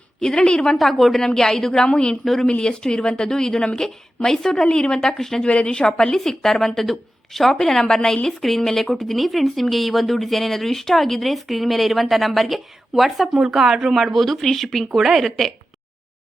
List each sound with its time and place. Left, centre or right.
0.2 s speech: centre
0.8 s a woman's voice: centre
1.9 s speech: left
2.2 s speech: centre
2.5 s a woman's voice: left
4.9 s a woman's voice: centre
5.4 s a woman's voice: left; by 13.9 s centre
13.9 s speech: centre
14.9 s speech: centre